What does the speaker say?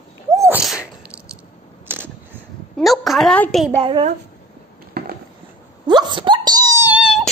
Oof. No karate, better. Rasputin!